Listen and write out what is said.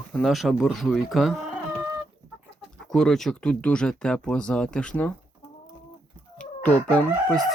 Наша буржуйка. Курочок тут дуже тепло, затишно. Топим постійно.